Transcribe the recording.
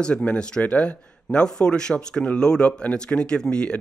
As administrator, now Photoshop's going to load up and it's going to give me a